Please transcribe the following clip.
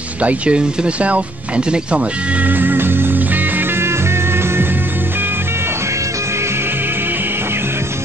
Stay tuned to myself and to Nick Thomas.